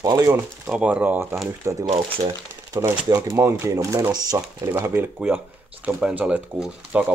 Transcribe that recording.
Paljon tavaraa tähän yhteen tilaukseen. Todennäköisesti johonkin mankiin on menossa, eli vähän vilkkuja. Sitten on bensaletkuu.